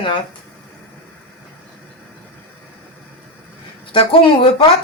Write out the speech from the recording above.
В такому випадку.